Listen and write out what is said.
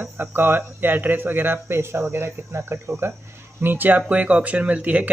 आपका एड्रेस वगैरह, पैसा वगैरह कितना कट होगा। नीचे आपको एक ऑप्शन मिलती है।